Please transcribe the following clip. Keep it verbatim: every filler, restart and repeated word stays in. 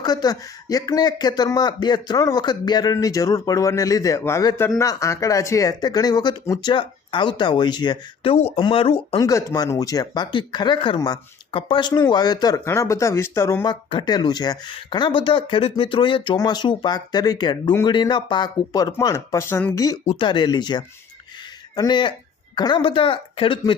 વખત એકને એક ખેતરમાં બે ત્રણ વખત બિયારણની જરૂર પડવાને લીધે વાવેતરના આંકડા છે તે ઘણી વખત ઊંચા આવતા હોય છે, તેવું અમારું અંગત માનવું છે. બાકી ખરેખરમાં કપાસનું વાવેતર ઘણા બધા વિસ્તારોમાં ઘટેલું છે. ઘણા બધા ખેડૂત મિત્રોએ ચોમાસું પાક તરીકે ડુંગળીના પાક ઉપર પણ પસંદગી ઉતારેલી છે અને ઘણા બધા ખેડૂત મિત્રો.